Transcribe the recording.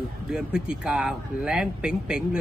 เดือนพฤศจิกาแล้งเป๋งๆเลย